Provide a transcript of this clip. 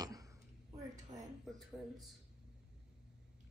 We're twins. We're twins.